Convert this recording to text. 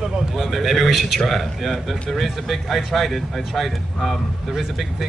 Well, Maybe we should try it. Yeah, there is a big. I tried it. There is a big thing.